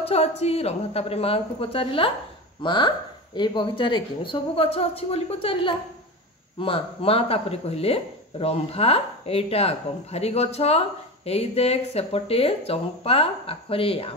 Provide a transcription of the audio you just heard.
ଗଛ ଅଛି? ରମ୍ଭା ତାପରେ ମାଆଙ୍କୁ ପଚାରିଲା, ମା, ଏଇ ବଗିଚାରେ କେଉଁ ସବୁ ଗଛ ଅଛି ବୋଲି ପଚାରିଲା। ମା ତାପରେ କହିଲେ, ରମ୍ଭା, ଏଇଟା ଗମ୍ଭାରୀ ଗଛ। ଏଇ ଦେଖ, ସେପଟେ ଚମ୍ପା, ପାଖରେ।